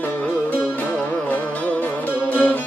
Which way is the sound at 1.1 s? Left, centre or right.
Left.